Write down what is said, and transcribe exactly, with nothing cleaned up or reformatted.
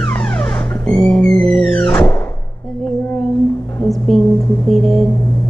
And the living room is being completed.